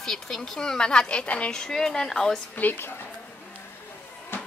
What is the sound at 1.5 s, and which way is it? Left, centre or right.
Speech, centre.